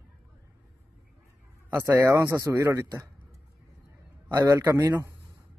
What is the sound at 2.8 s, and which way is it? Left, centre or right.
Speech, right.